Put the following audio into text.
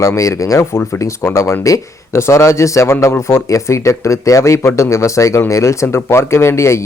எல்லாமே இருக்குங்க. Full fittings கொண்ட வண்டி. இந்த ஸ்வராஜ் 744 FE tractor தேவைப்படும் விவசாயிகள் நேரில் சென்று பார்க்க வேண்டிய.